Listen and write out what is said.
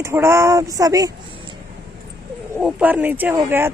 थोड़ा सा भी ऊपर नीचे हो गया।